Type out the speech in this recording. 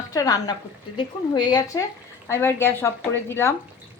মাছটা রান্না করতে। দেখুন হয়ে গেছে। এবার গ্যাস অফ করে দিলাম।